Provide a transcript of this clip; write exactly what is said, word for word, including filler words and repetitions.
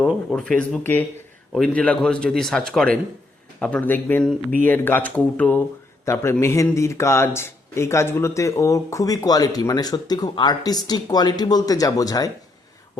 ওর ফেসবুকে ঐন্দ্রিলা ঘোষ যদি সার্চ করেন, আপনারা দেখবেন বিয়ের গাছ কৌটো, তারপরে মেহেন্দির কাজ, এই কাজগুলোতে ওর খুবই কোয়ালিটি, মানে সত্যি খুব আর্টিস্টিক কোয়ালিটি বলতে যা বোঝায়।